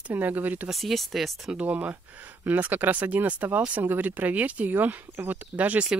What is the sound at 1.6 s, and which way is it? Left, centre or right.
Speech, right.